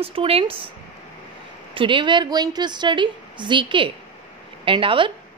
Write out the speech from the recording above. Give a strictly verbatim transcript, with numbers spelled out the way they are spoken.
Students, today we are going to study G K and our